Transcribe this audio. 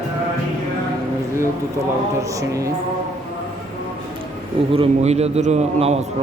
মসজিদের দোতলা ওঠার সিঁড়ি, উপরে মহিলাদেরও নামাজ পড়া।